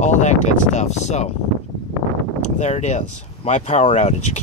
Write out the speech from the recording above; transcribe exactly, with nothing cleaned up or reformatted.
All that good stuff. So there it is, my power outage.